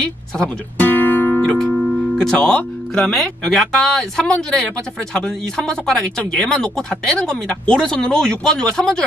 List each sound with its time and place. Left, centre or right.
0.0 s speech: centre
0.8 s music: left
1.4 s speech: centre